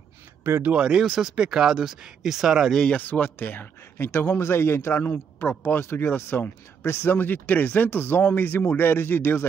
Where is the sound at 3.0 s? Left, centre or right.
Left.